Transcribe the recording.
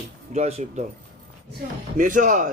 জয় শিবধাম। মেশো হয়।